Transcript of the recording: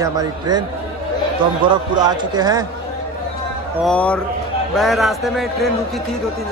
हमारी ट्रेन। तो हम गोरखपुर आ चुके हैं और मैं रास्ते में ट्रेन रुकी थी 2-3।